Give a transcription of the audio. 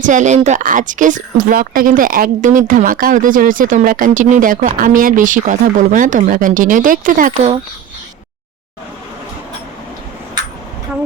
Channel. তো আজকে ব্লগটা কিন্তু একদমই ধামাকা হতে চলেছে, তোমরা কন্টিনিউ দেখো। আমি আর বেশি কথা বলবো না, তোমরা কন্টিনিউ দেখতে থাকো। আমি।